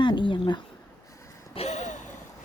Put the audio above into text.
านอีหยังเนาะ